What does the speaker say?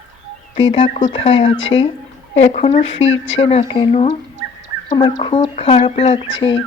দিদা কোথায় আছে? এখনো ফিরছে না কেন? আমার খুব খারাপ লাগছে।